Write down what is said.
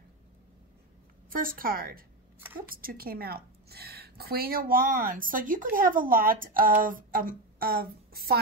First card. Oops, two came out. Queen of Wands. So you could have a lot of